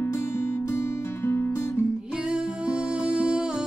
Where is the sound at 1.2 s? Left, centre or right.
Left.